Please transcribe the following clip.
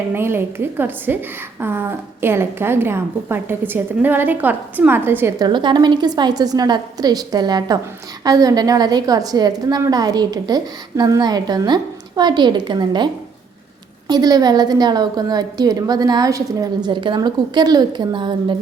എണ്ണയിലേക്ക് കുറച്ച് ഏലക്ക, ഗ്രാമ്പു, പട്ടയൊക്കെ ചേർത്തിട്ടുണ്ട്. വളരെ കുറച്ച് മാത്രമേ ചേർത്തുള്ളൂ, കാരണം എനിക്ക് സ്പൈസസിനോട് അത്ര ഇഷ്ടമല്ല കേട്ടോ. അതുകൊണ്ട് തന്നെ വളരെ കുറച്ച് ചേർത്തിട്ട് നമ്മുടെ അരി ഇട്ടിട്ട് നന്നായിട്ടൊന്ന് വാട്ടിയെടുക്കുന്നുണ്ട്. ഇതിൽ വെള്ളത്തിന്റെ അളവൊക്കെ ഒന്ന് വറ്റി വരുമ്പോൾ അതിനാവശ്യത്തിന് വെള്ളം ചേർക്കുക. നമ്മൾ കുക്കറിൽ വെക്കുന്നതുകൊണ്ട്.